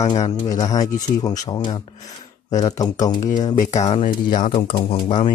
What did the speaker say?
Ngàn, như vậy là hai kg khoảng 6 ngàn. Vậy là tổng cộng cái bể cá này thì giá tổng cộng khoảng 30.